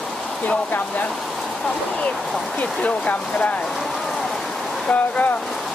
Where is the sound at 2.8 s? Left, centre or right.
Left.